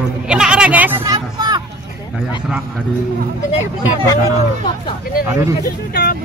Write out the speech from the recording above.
Enak ora, guys? Daya serang dari Sukadana kali ini.